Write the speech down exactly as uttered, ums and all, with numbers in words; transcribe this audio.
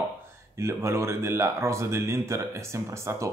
Il valore della rosa dell'Inter è sempre stato